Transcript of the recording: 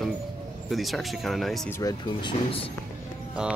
But these are actually kind of nice, these red Puma shoes.